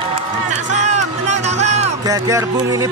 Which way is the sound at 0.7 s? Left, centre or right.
Centre.